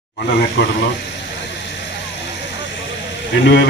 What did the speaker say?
మండల హెడ్ క్వార్టర్లో 2000.